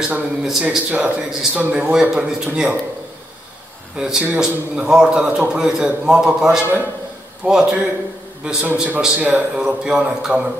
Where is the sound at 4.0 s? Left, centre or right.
Centre.